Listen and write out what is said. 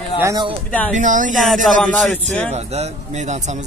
Yəni o Bir dənə binanın yerində elə bir şey cavanlar üçün var da, meydançamız.